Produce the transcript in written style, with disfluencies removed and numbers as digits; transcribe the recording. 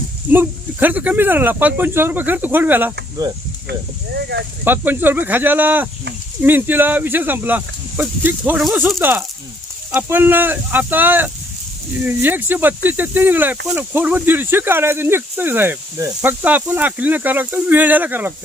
मग खर्च कमी झाला ना, 5-25 हजार रुपये खर्च खोडव्याला, बर बर 5-25 रुपये खाज्याला, मेहनतीला, विषय संपला. पण ती खोडवं सुद्धा आपण आता 132 ते निघलाय, पण खोडवं 150 काढायचं निघतंय साहेब. फक्त आपण आखलीनं करावं लागतं, वेळेला करावं लागतं.